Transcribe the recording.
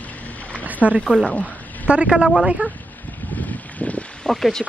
Está rico el agua. ¿Está rica el agua, la hija? Ok, chicos.